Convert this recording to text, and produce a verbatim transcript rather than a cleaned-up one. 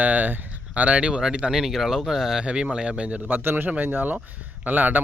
அரை அடி ஒரு அடி தண்ணி நிற்கிற அளவுக்கு ஹெவி மழையாக பெஞ்சிருது. பத்து நிமிஷம் பெஞ்சாலும் நல்லா அட.